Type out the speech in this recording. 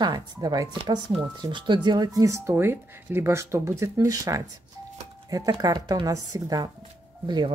Давайте посмотрим, что делать не стоит, либо что будет мешать. Эта карта у нас всегда влево.